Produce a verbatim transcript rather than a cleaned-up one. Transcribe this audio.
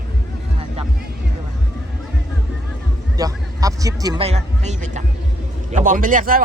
จับ เดี๋ยวอัพคลิปทิมไปกันไม่ไปจับ กระบองไปเรียกซะ.